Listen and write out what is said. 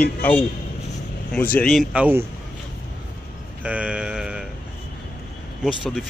أو مذيعين أو مستضيفين.